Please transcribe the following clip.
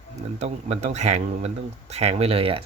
มันต้องแทงไปเลยอะ